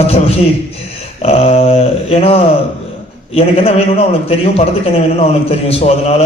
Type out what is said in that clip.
மற்றபடி ஏன்னா எனக்கு என்ன வேணும்னு அவனுக்கு தெரியும், படத்துக்கு என்ன வேணும்னு அவனுக்கு தெரியும். ஸோ அதனால.